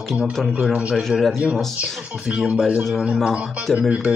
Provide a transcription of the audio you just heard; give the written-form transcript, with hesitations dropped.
Qui n'entendent que le langage de la violence. Une fille en balle dans les mains.